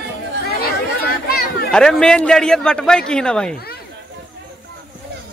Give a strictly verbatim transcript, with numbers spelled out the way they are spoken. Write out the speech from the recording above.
अरे मेन जड़ियत बटबई की ना भाई।